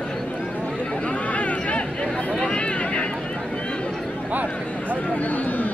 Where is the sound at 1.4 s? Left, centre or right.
Left.